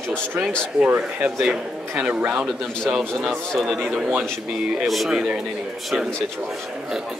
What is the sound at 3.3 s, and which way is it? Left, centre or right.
Speech, centre.